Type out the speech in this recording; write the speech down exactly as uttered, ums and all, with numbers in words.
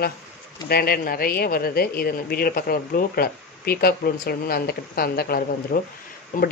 Branded நிறைய வருது. இது வீடியோவில் பார்க்குற ஒரு blue colour, peacock ப்ளூன்னு சொல்லணும்னா அந்த கிட்ட அந்த கலர் வந்துடும். ரொம்ப.